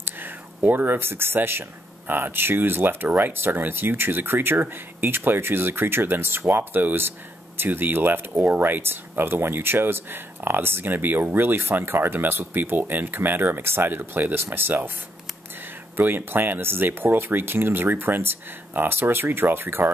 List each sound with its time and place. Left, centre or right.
0.0 s speech: right
16.0 s speech: right